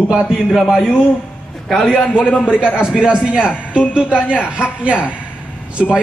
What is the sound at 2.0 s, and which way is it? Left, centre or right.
Speech, left.